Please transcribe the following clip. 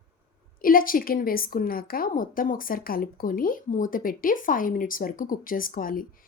ఇలా చికెన్ వేసుకున్నాక మొత్తం ఒకసారి కలుపుకొని మూత పెట్టి 5 మినిట్స్ వరకు కుక్ చేసుకోవాలి.